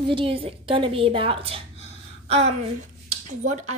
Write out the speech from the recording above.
Video is gonna be about what I